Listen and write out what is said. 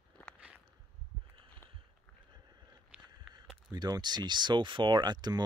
We don't see so far at the